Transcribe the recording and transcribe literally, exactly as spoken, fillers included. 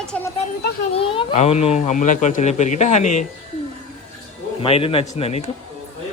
చెల్ల పేరు కూడా హనీ. అవును, అమ్ములకి వాళ్ళ చెల్లె పేరు గిట్ట హనీ. మా ఇల్లు నచ్చిందా నీకు?